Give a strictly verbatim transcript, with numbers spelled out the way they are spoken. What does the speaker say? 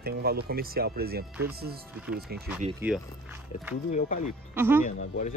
Tem um valor comercial, por exemplo, todas essas estruturas que a gente vê aqui, ó, é tudo eucalipto, tá Uhum. vendo? Agora já